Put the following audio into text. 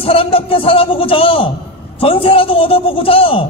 사람답게 살아보고자, 전세라도 얻어보고자.